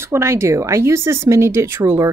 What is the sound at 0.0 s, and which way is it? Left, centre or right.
Speech, right.